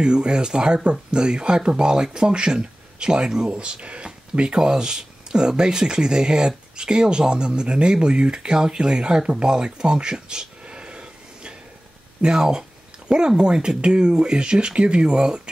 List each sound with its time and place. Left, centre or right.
0.0 s speech: right